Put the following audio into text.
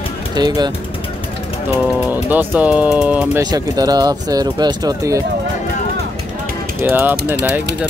ठीक है। तो दोस्तों हमेशा की तरह आपसे रिक्वेस्ट होती है कि आपने लाइक भी।